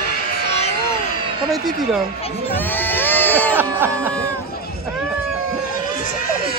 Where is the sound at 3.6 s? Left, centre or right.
Centre.